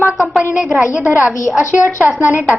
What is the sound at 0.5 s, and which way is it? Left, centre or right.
Speech, centre.